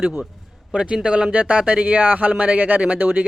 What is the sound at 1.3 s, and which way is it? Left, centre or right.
Speech, right.